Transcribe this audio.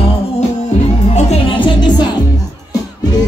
Okay, now check this out.